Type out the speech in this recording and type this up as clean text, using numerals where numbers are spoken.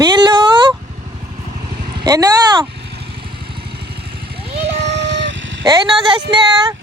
বিলু এনো, এই ন যাস না।